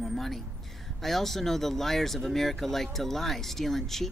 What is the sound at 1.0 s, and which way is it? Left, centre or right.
Speech, centre.